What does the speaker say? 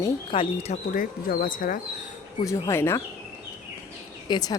কালী ঠাকুরের জবা ছাড়া পুজো হয় না। এছাড়া।